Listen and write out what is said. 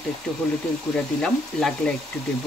একটু হলুদের গুঁড়া দিলাম, লাগলে একটু দেব।